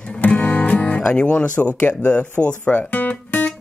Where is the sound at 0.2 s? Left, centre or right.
Left.